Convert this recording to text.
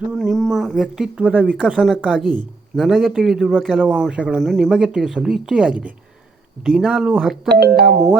ಇದು ನಿಮ್ಮ ವ್ಯಕ್ತಿತ್ವದ ವಿಕಸನಕ್ಕಾಗಿ ನನಗೆ ತಿಳಿದಿರುವ ಕೆಲವು ಅಂಶಗಳನ್ನು ನಿಮಗೆ ತಿಳಿಸಲು ಇಚ್ಛೆಯಾಗಿದೆ. ದಿನಾಲೂ 10ರಿಂದ 30.